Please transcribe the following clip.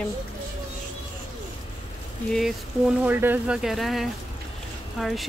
ये spoon holders वगैरह हैं हर।